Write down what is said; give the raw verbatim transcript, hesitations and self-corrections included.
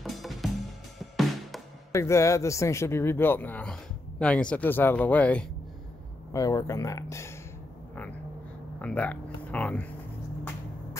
Like that, this thing should be rebuilt now. Now I can set this out of the way while I work on that. On, on that, on.